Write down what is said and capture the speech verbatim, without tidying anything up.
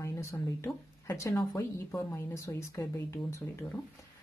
Minus one by two hn of y e power minus y square by டூன்னு சொல்லிட்டு வரும்.